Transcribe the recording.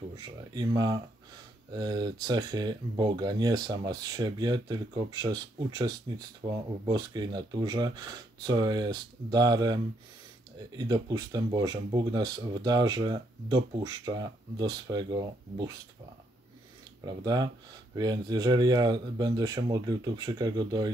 I ma cechy Boga, nie sama z siebie, tylko przez uczestnictwo w boskiej naturze, co jest darem i dopustem Bożym. Bóg nas w darze dopuszcza do swego bóstwa. Prawda? Więc jeżeli ja będę się modlił tu w Chicago do